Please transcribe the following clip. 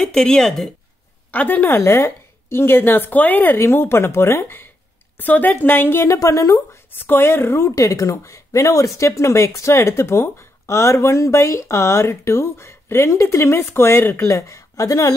தெரியாது. அதனால இங்கே நான் ஸ்கொயரை ரிமூவ் பண்ண போகிறேன். ஸோ that நான் இங்கே என்ன பண்ணணும்? ஸ்கொயர் ரூட் எடுக்கணும். வேணா ஒரு ஸ்டெப் நம்ம எக்ஸ்ட்ரா எடுத்துப்போம். R1 by R2 ரெண்டுத்துலையுமே square இருக்குல்ல, அதனால.